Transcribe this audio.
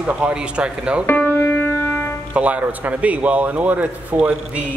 The harder you strike a note, the louder it's going to be. Well, in order for the